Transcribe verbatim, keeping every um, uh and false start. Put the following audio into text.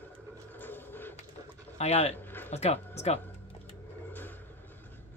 I got it. Let's go. Let's go.